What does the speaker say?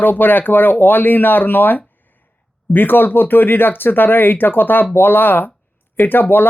ওপর একেবারে all in আর নয়, বিকল্প তৈরি রাখছে তারা। এইটা কথা বলা, এটা বলা।